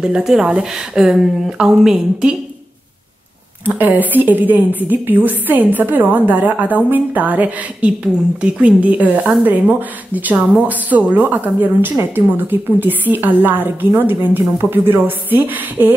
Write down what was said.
Del laterale aumenti, si evidenzi di più, senza però andare ad aumentare i punti. Quindi andremo, diciamo, solo a cambiare uncinetto in modo che i punti si allarghino, diventino un po' più grossi e